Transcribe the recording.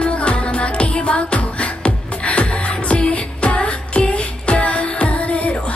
아무거나 막 입었고 지락이야 아래로.